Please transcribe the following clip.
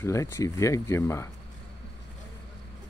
Leci, wie gdzie ma.